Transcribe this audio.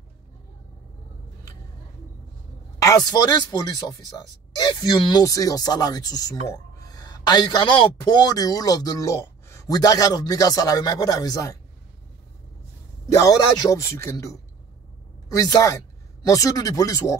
As for these police officers, if you know, say your salary too small and you cannot uphold the rule of the law with that kind of meager salary, my brother, resign. There are other jobs you can do. Resign. Must you do the police work?